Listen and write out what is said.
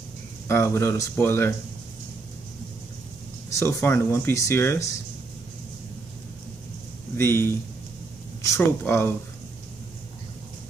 Without a spoiler, so far in the One Piece series, the trope of